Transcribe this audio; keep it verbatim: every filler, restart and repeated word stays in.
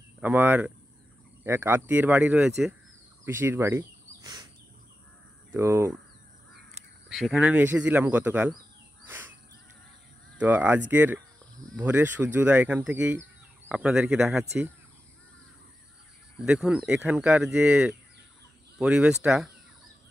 আমার এক আত্মীয়ের বাড়ি রয়েছে, পিসির বাড়ি। তো সেখানে আমি এসেছিলাম গতকাল। তো আজকের ভোরের সূর্যোদয় এখান থেকেই আপনাদেরকে দেখাচ্ছি। দেখুন এখানকার যে পরিবেশটা।